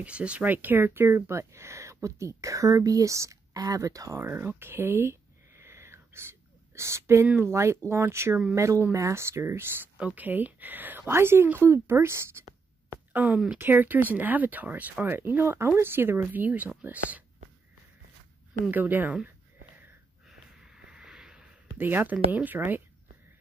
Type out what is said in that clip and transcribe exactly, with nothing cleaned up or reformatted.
Pegasus right character, but with the Kerbeus avatar, okay? Spin Light Launcher Metal Masters, okay? Why does it include burst um characters and avatars? Alright, you know what? I want to see the reviews on this. I can go down. They got the names right.